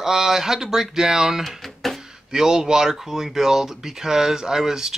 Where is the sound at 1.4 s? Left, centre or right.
Centre.